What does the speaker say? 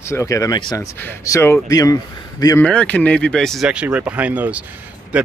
So, okay, that makes sense. Yeah. So the American Navy base is actually right behind that